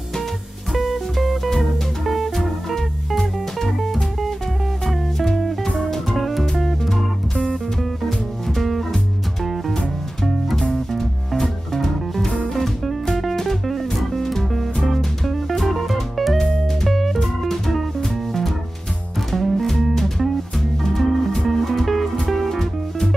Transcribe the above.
(no speech)